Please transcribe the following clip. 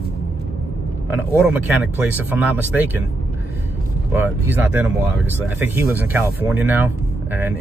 An auto mechanic place, if I'm not mistaken. But he's not there no more, obviously. I think he lives in California now. And